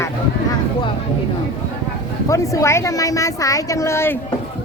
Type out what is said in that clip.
ทางพวกพี่น้อง คนสวยทำไมมาสายจังเลย